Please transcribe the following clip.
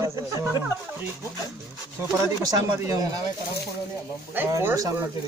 So para di masama yung para di masama.